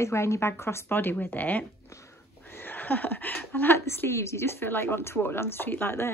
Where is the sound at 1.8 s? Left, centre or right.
Left.